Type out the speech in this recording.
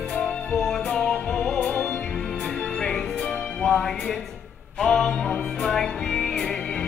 For the whole human race. Why, it's almost like being.